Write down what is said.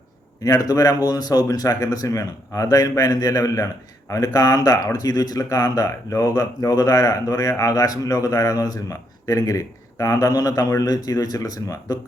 ഇനി അടുത്ത് വരാൻ പോകുന്നത് സൗബിൻ ഷാഹിറിന്റെ സിനിമയാണ്. അതായാലും പാൻ ഇന്ത്യ ലെവലിലാണ്. അവന്റെ കാന്ത, അവിടെ ചെയ്തു വെച്ചിട്ടുള്ള കാന്ത, ലോകതാര, എന്താ പറയുക, ആകാശം ലോകതാര എന്ന് പറഞ്ഞ സിനിമ തെലുങ്കിൽ, കാന്ത എന്ന് പറഞ്ഞാൽ തമിഴിൽ ചെയ്തു വെച്ചിട്ടുള്ള സിനിമ. ഇതൊക്കെ.